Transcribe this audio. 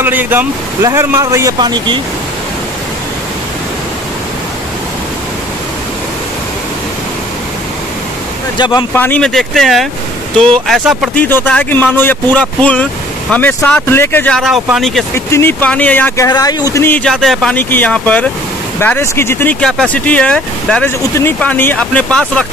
एकदम लहर मार रही है पानी की। जब हम पानी में देखते हैं तो ऐसा प्रतीत होता है कि मानो ये पूरा पुल हमें साथ लेके जा रहा हो पानी के। इतनी पानी है यहाँ, गहराई उतनी ही ज्यादा है पानी की। यहाँ पर बैरेज की जितनी कैपेसिटी है, बैरेज उतनी पानी अपने पास रखता।